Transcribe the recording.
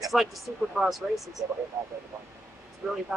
It's like the Supercross races. It's really